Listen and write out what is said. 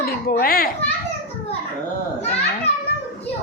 கூட்டிட்டு போவேன்.